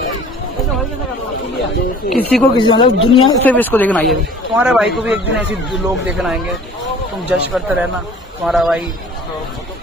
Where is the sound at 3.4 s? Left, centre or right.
Centre.